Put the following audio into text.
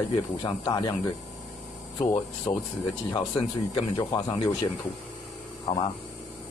乐谱上大量的做手指的记号，甚至于根本就画上六线谱，好吗？